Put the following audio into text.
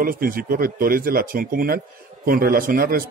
Los principios rectores de la acción comunal con relación a